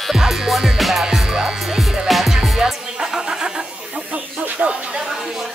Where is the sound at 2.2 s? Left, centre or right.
Centre.